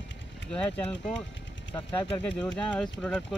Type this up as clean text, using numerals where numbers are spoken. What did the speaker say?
जो है चैनल को सब्सक्राइब करके जरूर जाएं और इस प्रोडक्ट को।